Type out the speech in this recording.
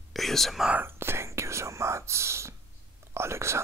ASMR, thank you so much. Alexander.